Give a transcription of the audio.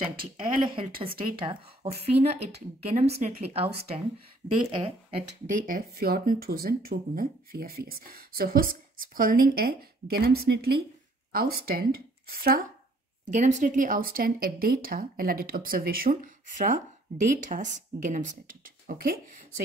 Til alle 50 data og finder et gennemsnitligt afstand, det er 14.284. Så husk, spredning af gennemsnitlig afstand fra gennemsnitlig afstand af data eller dit observation fra datas gennemsnittet. Okay? Så.